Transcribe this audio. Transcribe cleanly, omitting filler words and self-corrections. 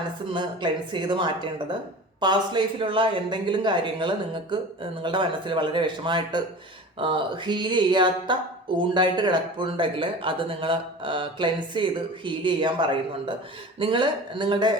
മനസ്സിൽ നിന്ന് ക്ലെൻസ് ചെയ്ത് മാറ്റേണ്ടത്. പാസ്റ്റ് ലൈഫിലുള്ള എന്തെങ്കിലും കാര്യങ്ങൾ നിങ്ങൾക്ക് നിങ്ങളുടെ മനസ്സിൽ വളരെ വിഷമമായിട്ട് ഹീൽ ചെയ്യാത്ത ഊണ്ടായിട്ട് കിടപ്പുണ്ടെങ്കിൽ അത് നിങ്ങൾ ക്ലെൻസ് ചെയ്ത് ഹീൽ ചെയ്യാൻ പറയുന്നുണ്ട്. നിങ്ങൾ നിങ്ങളുടെ